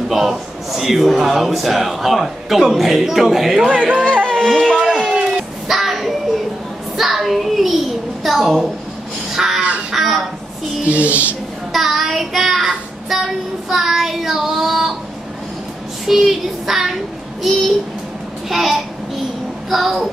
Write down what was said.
步，笑口常開，恭喜恭喜恭喜恭喜！新新年到，哈哈笑，大家真快樂，穿新衣，吃年糕。